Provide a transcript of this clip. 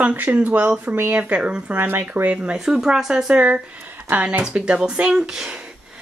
Functions well for me. I've got room for my microwave and my food processor, a nice big double sink.